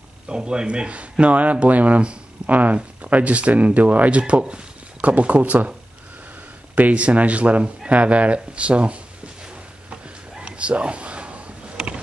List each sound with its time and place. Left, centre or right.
0.3 s speech: right
4.2 s speech: right
6.7 s speech: right
10.6 s a sound: right